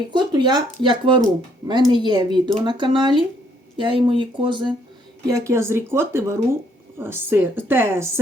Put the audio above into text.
Рікоту я як вару. У мене є відео на каналі, я і мої кози, як я з рікоти вару сир, те.